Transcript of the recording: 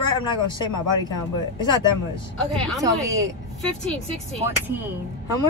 Right, I'm not going to say my body count, but it's not that much. Okay, I'm like 15, 16. 14. How much?